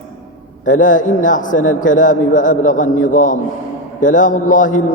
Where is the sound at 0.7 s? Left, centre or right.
Left.